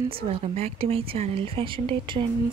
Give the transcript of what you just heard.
Welcome back to my channel Fashion Day Trends.